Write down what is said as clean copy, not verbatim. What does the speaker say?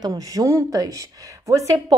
Juntas, você